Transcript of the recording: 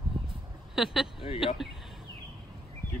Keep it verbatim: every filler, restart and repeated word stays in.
There you go.